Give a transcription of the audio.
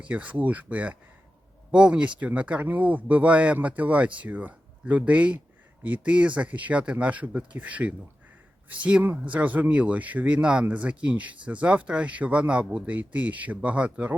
Служби повністю на корню вбиває мотивацію людей йти захищати нашу батьківщину. Всім зрозуміло, що війна не закінчиться завтра, що вона буде йти ще багато років.